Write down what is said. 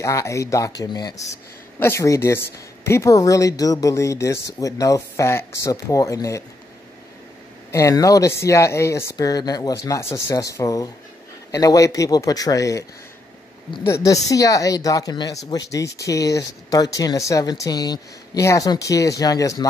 Documents. Let's read this. People really do believe this with no facts supporting it. And no, the CIA experiment was not successful in the way people portray it. The CIA documents, which these kids, 13 to 17, you have some kids young as